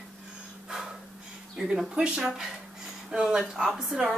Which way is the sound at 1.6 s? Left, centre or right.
Centre.